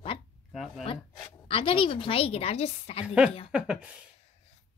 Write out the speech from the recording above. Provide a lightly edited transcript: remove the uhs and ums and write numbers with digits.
What? That there. What? I'm not even playing it. I'm just standing here.